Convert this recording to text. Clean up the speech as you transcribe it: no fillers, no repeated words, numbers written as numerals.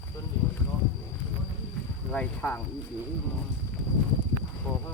ໄລ່ทางอีก